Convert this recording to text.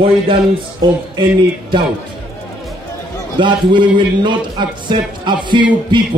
Avoidance of any doubt that we will not accept a few people.